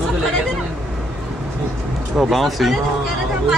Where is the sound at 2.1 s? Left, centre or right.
Centre.